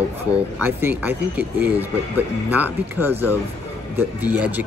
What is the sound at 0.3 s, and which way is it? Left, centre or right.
Speech, centre.